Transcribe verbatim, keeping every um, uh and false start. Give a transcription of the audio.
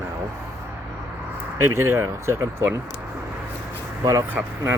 หนาว เอ้ยไม่ใช่เสื้อกันหนาวเสื้อกันฝน พอเราขับหน้า